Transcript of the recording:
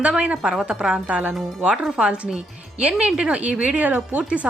అందమైన పర్వత ప్రాంతాలను, వాటర్ ఫాల్స్ని ఎన్నింటినో ఈ వీడియోలో పూర్తి.